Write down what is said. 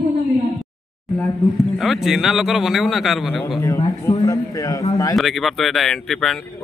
ଆମେ ଚିହ୍ନା ଲୋକର ବନେଇବୁ ନା କାହାର ବନେଇବୁ? ଦେଖିପାରୁଥିବେ, ଏଇଟା ଏଣ୍ଟ୍ରି ପଏଣ୍ଟ।